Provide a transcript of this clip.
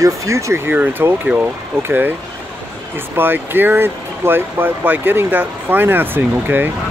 Your future here in Tokyo, okay, is by getting that financing, okay?